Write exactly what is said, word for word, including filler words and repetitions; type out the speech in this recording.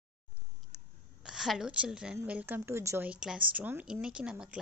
Hello children, welcome to Joy Classroom. இன்றைக்கி நம்ம.